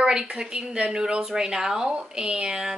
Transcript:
Already cooking the noodles right now, and